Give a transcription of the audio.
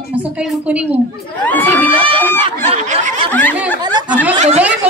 Masakay mo ko nimo. Kasi bila. Ano na? Aha, babae.